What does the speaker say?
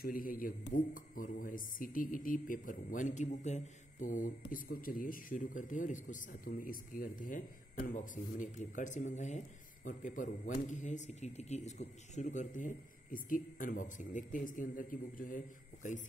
Actually है ये book और वो है CTET paper 1 की बुक है। तो इसको चलिए शुरू करते हैं और इसको साथों में इसकी करते हैं अनबॉक्सिंग। हमने फ्लिपकार्ट से मंगाया है और पेपर 1 की है CTET की। इसको शुरू करते हैं इसकी अनबॉक्सिंग। देखते हैं इसके अंदर की बुक जो है वो कैसी।